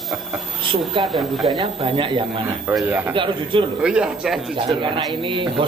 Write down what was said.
Suka dan dukanya banyak yang mana? Oh iya. Itu harus jujur loh. Oh iya, saya jujur. Jangan karena ini host.